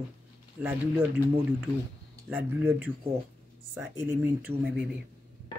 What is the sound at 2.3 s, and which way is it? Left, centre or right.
Speech, centre.